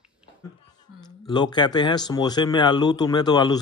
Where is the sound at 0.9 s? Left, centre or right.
Centre.